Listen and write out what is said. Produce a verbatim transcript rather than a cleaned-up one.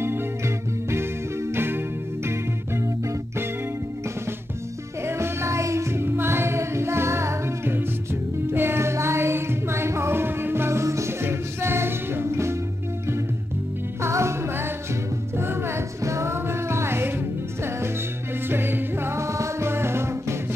Here lies my love, here lies my whole emotion search. How much, too much longer life, such a strange hard world.